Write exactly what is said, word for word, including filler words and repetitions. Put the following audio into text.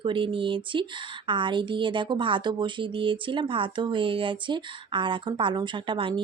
করে নিয়েছি। আর এদিকে দেখো ভাতও বসিয়ে দিয়েছিলাম, ভাতও হয়ে গেছে। আর এখন পালং শাকটা বানিয়ে।